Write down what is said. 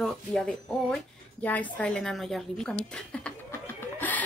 Día de hoy ya está el enano allá arriba. Camita.